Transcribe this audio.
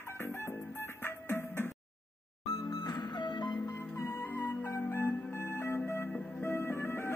(no speech)